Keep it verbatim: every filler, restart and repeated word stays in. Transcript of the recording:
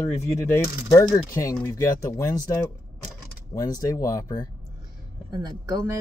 Review today, Burger King. We've got the Wednesday Wednesday Whopper. And the Gomez.